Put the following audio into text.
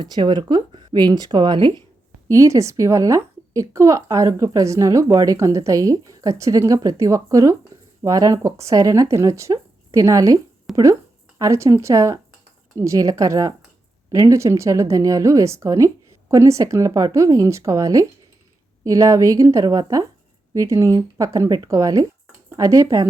వచ్చే వరకు వేయించుకోవాలి. ఈ రెసిపీ వల్ల ఎక్కువ ఆరోగ్య ప్రయోజనాలు బాడీకి అందుతాయి. ఖచ్చితంగా ప్రతి ఒక్కరూ వారానికి ఒకసారైనా తినొచ్చు, తినాలి. ఇప్పుడు అర చెంచా జీలకర్ర, 2 చెంచాలు ధనియాలు వేసుకొని కొన్ని సెకండ్ల పాటు వేయించుకోవాలి. ఇలా వేగిన తర్వాత వీటిని పక్కన పెట్టుకోవాలి. అదే ప్యాన్.